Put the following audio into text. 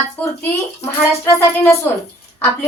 तात्पुरती महाराष्ट्रासाठी नसून आपली.